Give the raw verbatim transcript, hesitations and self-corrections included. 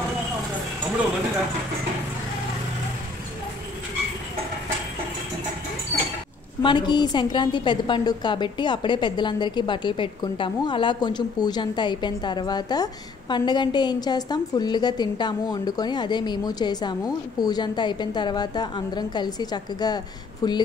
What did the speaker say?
మనకి సంక్రాంతి పెద్ద పండుగ కాబట్టి అప్పుడే పెద్దలందరికీ బట్టలు పెట్టుకుంటాము. అలా కొంచెం పూజ అంతా అయిపోయిన తర్వాత పండగ అంటే ఏం చేస్తాం, ఫుల్గా తింటాము వండుకొని. అదే మేము చేసాము. పూజ అంతా అయిపోయిన తర్వాత అందరం కలిసి చక్కగా ఫుల్.